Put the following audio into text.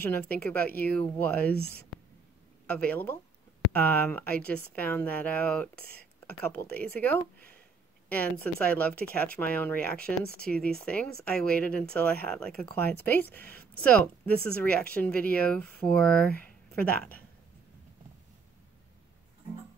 Of Think About You was available. I just found that out a couple days ago. And since I love to catch my own reactions to these things, I waited until I had like a quiet space. So this is a reaction video for that.